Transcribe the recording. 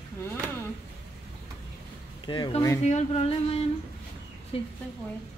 Qué bueno. ¿Cómo siguió el problema ya no? Sí, se fue.